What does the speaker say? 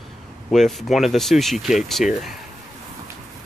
with one of the sushi cakes here.